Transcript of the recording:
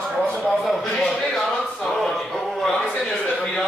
Բժիշկներ առանց սահմանի։ Գալիս են այստեղ։